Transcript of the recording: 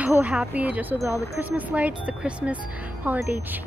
So happy just with all the Christmas lights, the Christmas holiday.